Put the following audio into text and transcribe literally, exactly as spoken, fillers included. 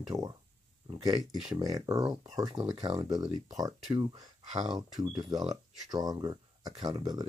Okay, it's your man Earl, Personal Accountability Part two, how to develop stronger accountability.